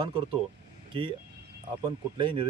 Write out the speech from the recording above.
करतो की आपण कुठल्याही.